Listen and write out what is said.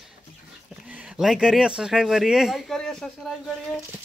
Like करिए, subscribe करिए। Like करिए, सब्सक्राइब करिए।